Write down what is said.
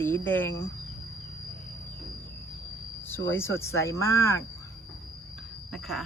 สีแดง สวยสดใสมาก นะคะ